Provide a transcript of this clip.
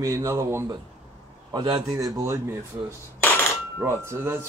Me another one, but I don't think they believed me at first. Right, so that's